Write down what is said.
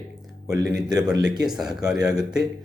ಒಳ್ಳೆ ನಿದ್ರೆ ಬರಲಿಕ್ಕೆ ಸಹಕಾರಿಯಾಗುತ್ತೆ.